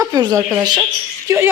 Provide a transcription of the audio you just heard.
Yapıyoruz arkadaşlar?